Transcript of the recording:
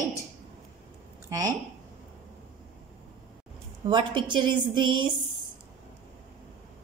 And what picture is this?